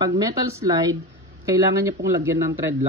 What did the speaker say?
Pag metal slide, kailangan nyo pong lagyan ng thread.